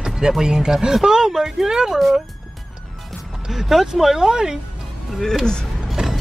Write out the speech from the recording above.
That way you ain't got, oh, my camera! That's my life! It is.